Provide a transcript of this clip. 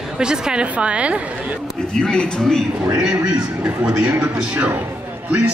Which is kind of fun. If you need to leave for any reason before the end of the show, please.